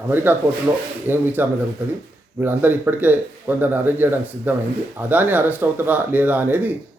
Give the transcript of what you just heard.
America కోర్టులో ఏం విచారణ జరుగుతుంది? వీళ్ళందరూ ఇప్పటికే కొందరిని అరెస్ట్ చేయడానికి సిద్ధమైంది. అదాని అరెస్ట్ అవుతారా లేదా అనేది.